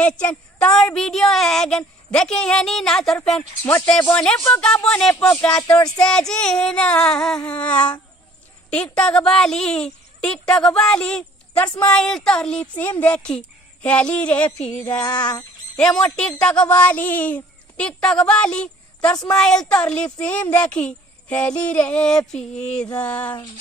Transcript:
Chain, ତୋର video again ଦେଖି ହେନି ନା ତୋର ଫ୍ୟାନ୍, ମତେ ବନେ ପକା, ବନେ ପକା ତୋର ସେଜିନା। ଟିକଟକ୍ ବାଲି, ଟିକଟକ୍ ବାଲି, ତୋର ସ୍ମାଇଲ୍, ତୋର ଲିପସିମ୍ ଦେଖି ହେଲି ରେ ଫିଦା। ଏ ମୋ ଟିକଟକ୍ ବାଲି, ଟିକଟକ୍ ବାଲି, ତୋର ସ୍ମାଇଲ୍, ତୋର ଲିପସିମ୍ ଦେଖି ହେଲି ରେ ଫିଦା।